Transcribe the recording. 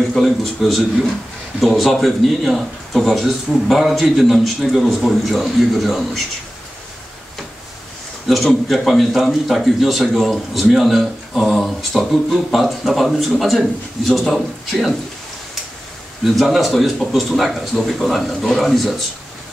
Kolegów z prezydium do zapewnienia towarzystwu bardziej dynamicznego rozwoju jego działalności. Zresztą, jak pamiętamy, taki wniosek o zmianę statutu padł na walnym zgromadzeniu i został przyjęty. Więc dla nas to jest po prostu nakaz do wykonania, do realizacji.